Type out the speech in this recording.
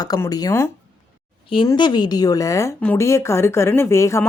பார்க்க முடியும். இந்த வீடியோவில் முடியை கரு கருன்னு வேகமாக.